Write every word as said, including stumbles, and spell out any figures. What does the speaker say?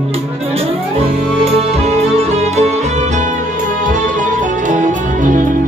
(no speech)